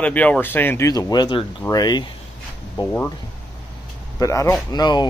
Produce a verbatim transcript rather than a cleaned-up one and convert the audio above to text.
Of y'all were saying do the weathered gray board, but I don't know.